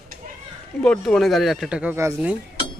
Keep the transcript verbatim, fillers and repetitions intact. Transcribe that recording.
বর্তমানে গাড়ির একটা টাকাও কাজ নেই।